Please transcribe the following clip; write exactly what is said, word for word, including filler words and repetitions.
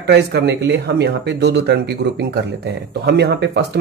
Factorise करने के लिए हम यहाँ पे दो दो टर्म की ग्रुपिंग कर लेते हैं। तो हम यहाँ पे फर्स्ट।